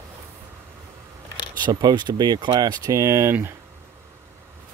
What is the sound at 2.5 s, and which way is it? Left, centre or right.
Speech, right.